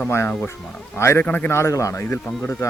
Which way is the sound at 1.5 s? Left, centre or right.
Left.